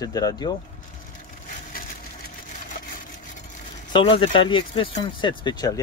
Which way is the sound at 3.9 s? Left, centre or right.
Left.